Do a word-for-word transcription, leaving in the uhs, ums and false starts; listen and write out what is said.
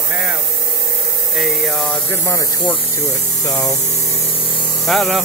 Have a uh, good amount of torque to it, so I don't know.